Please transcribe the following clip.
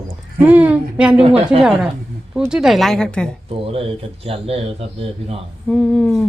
แม่นอยู่งวดที่แล้วน่ะผู้ที่ได้หลายคักแท้ หกตัวเลยกันแขนเลยว่าซั่นเด้อพี่น้อง อืม